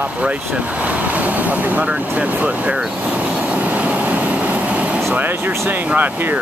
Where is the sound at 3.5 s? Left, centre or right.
Right.